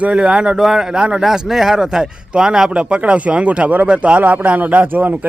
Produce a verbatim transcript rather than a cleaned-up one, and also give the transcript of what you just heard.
જોઈ લ્યો, આનો ડો- આનો ડાન્સ નહીં સારો થાય તો આને આપણે પકડાવશું અંગૂઠા, બરોબર? તો હાલો, આપણે આનો ડાન્સ જોવાનું.